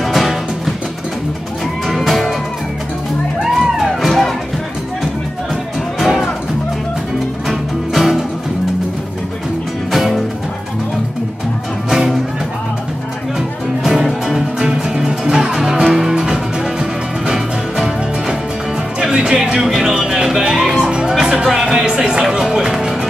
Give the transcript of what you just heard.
Timothy J. Dugan on that bass. Mr. Brian May, say something real quick.